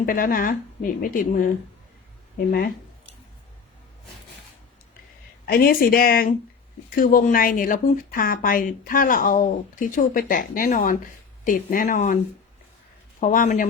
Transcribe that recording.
ไปแล้วนะ นี่ไม่ติดมือ เห็นไหม ไอ้นี่สีแดงคือวงในเนี่ยเราเพิ่งทาไป ถ้าเราเอาทิชชู่ไปแตะแน่นอน ติดแน่นอน เพราะว่ามันยัง